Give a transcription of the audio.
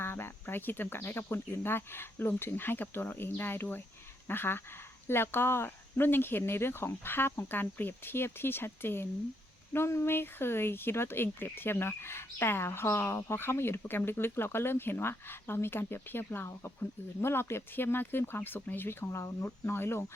แบบไร้ขีดจำกัดให้กับคนอื่นได้ รวมถึงให้กับตัวเราเองได้ด้วยนะคะ แล้วก็นุ่นยังเห็นในเรื่องของภาพของการเปรียบเทียบที่ชัดเจน นุ่นไม่เคยคิดว่าตัวเองเปรียบเทียบเนาะแต่พอเข้ามาอยู่ในโปรแกรมลึกๆ เราก็เริ่มเห็นว่าเรามีการเปรียบเทียบเรากับคนอื่น เมื่อเราเปรียบเทียบมากขึ้นความสุขในชีวิตของเราลดน้อยลง